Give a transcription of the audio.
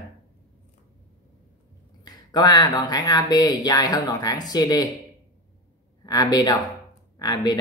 Câu A, đoạn thẳng AB dài hơn đoạn thẳng CD. AB đâu? AB.